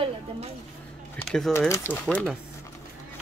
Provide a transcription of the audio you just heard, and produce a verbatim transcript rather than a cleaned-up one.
De maíz. Es que eso es hojuelas.